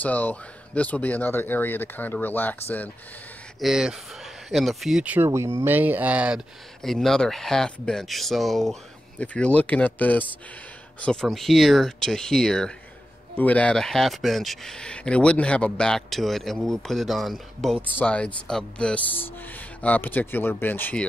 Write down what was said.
So this will be another area to kind of relax in. If in the future we may add another half bench. So if you're looking at this, so from here to here, we would add a half bench, and it wouldn't have a back to it, and we would put it on both sides of this particular bench here.